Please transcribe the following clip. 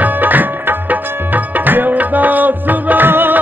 देवदासुरा।